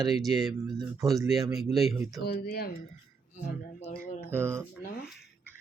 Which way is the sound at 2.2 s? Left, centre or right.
Left.